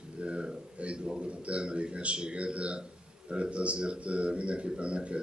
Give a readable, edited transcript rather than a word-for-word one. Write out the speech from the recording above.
Egy dolgot, a termelékenységet, de előtte azért mindenképpen meg kell.